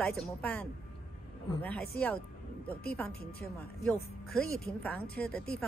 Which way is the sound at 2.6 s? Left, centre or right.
Centre.